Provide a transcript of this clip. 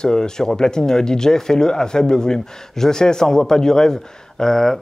Sur platine DJ, fais-le à faible volume. Je sais, ça envoie pas du rêve.